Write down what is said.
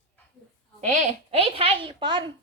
เอ๊ะเอ้ยทายอีกปอน